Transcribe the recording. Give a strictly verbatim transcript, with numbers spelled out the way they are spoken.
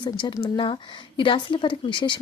సంచారం వలన ఈ రాశుల వారికి విశేష.